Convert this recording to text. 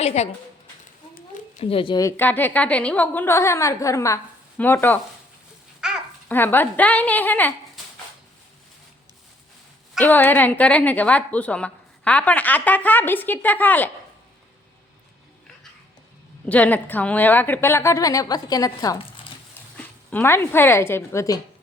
થાકું. જોજો, એ કાઢે કાઢે ને એવો ગુંડો છે અમારા ઘરમાં મોટો. હા, બધાયને હે ને એવો હેરાન કરે ને કે વાત પૂછોમાં. હા, પણ આતા ખા, બિસ્કિટ તા ખા લે. જો નથી ખાવું એ વાકડી પેલા કાઢવે ને પછી કે નથી ખાવું, મન ફેરાય જાય બધી.